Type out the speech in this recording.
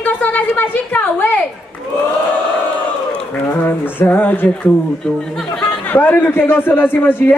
Gostou das rimas de Cauê? A amizade é tudo. Barulho quem gostou das rimas de